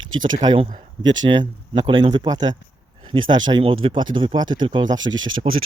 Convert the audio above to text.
Ci, co czekają wiecznie na kolejną wypłatę, nie starcza im od wypłaty do wypłaty, tylko zawsze gdzieś jeszcze pożyczają.